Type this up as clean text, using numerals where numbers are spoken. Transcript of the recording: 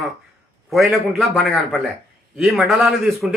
కోయిలకుంట్ల, బనగానపల్లె ఈ మండలాలు తీసుకుంటే.